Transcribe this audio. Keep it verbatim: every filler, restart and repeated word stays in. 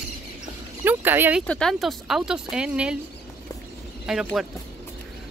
Nunca había visto tantos autos en el aeropuerto.